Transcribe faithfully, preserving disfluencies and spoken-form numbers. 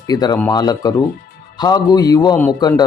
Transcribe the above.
ಇದರ ಮಾಲಕರು ಹಾಗೂ ಯುವ ಮುಖಂಡರ.